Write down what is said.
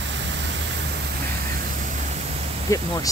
Get more